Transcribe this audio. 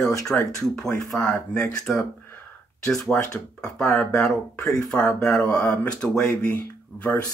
Strike 2.5. Next up, just watched a fire battle, pretty fire battle. Mr. Wavii versus.